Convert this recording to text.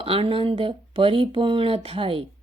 આનંદ પરિપૂર્ણ થાય.